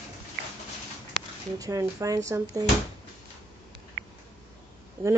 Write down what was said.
I'm trying to find something. I'm gonna